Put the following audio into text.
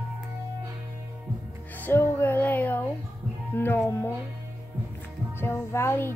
Solgaleo, normal. Silvally.